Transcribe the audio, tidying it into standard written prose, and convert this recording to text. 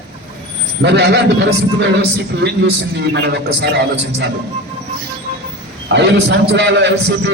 మరి అలాంటి పరిస్థితుల్లో వైసీపీ ఏం చేసింది మనం ఒక్కసారి ఆలోచించాలి. 5 సంవత్సరాలు వైసీపీ.